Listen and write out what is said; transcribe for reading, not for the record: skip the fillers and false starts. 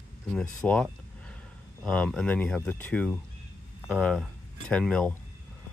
in this slot. And then you have the two 10 mil.